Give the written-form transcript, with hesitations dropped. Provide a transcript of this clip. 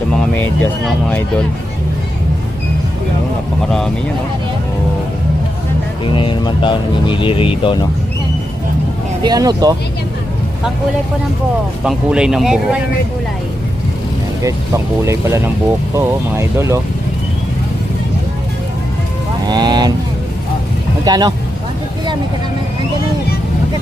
Yung mga medyas, no, mga idol. Ano, napakarami yun, no? Oh, tingnan nyo naman tayo namimili rito, no? Di ano to? Pangkulay po ng buhok. Pangkulay ng buhok. Red wine na kulay. Ayan guys, pangkulay pala ng buhok to, oh, mga idol, oh. Ayan. Magkano? 150 lang, may kasama. Andyan na yun.